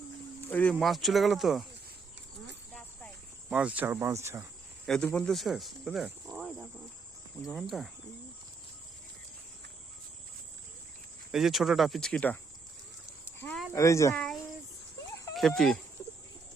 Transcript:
ওই যে মাছ চলে গেল তো, মাছ ছাড়, মাছ ছাড়। এত পর্যন্ত শেষ তোদের? ওই দেখো। দোকানটা। এই যে ছোটটা পিচকিটা, আর এই যে খেপি।